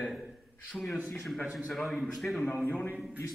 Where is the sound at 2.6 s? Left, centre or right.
Left.